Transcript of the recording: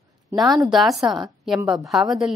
ನಾನು ದಾಸ ಎಂಬ ಭಾವದಲ್ಲಿ.